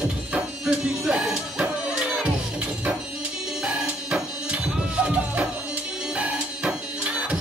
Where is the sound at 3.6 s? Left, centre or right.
Centre.